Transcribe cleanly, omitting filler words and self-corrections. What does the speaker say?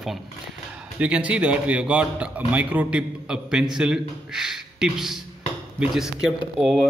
Phone. You can see that we have got a microtip pencil tips which is kept over.